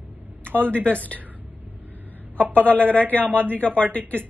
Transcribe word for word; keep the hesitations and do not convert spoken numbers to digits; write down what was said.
All the best. अब पता लग रहा है कि आम आदमी का पार्टी किस।